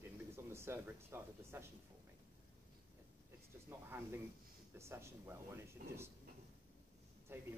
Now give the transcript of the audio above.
In because on the server it started the session for me. It's just not handling the session well when it should just take the